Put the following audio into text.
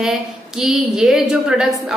है कि ये जो प्रोडक्ट्स।